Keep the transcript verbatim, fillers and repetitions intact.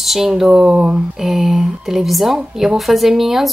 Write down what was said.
Assistindo é, televisão e eu vou fazer minhas